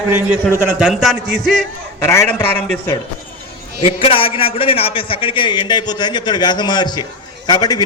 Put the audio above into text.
ఏం చేస్తాడు? తన దంతాన్ని తీసి రాయడం ప్రారంభిస్తాడు. ఎక్కడ ఆగినా కూడా నేను ఆపేస్తా, అక్కడికే ఎండ్ అయిపోతుంది అని చెప్తాడు వ్యాస మహర్షి. కాబట్టి.